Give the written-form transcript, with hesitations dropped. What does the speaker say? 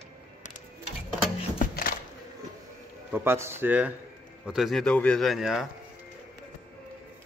Popatrzcie, bo to jest nie do uwierzenia.